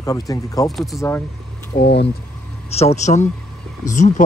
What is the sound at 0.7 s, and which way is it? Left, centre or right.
Speech, centre.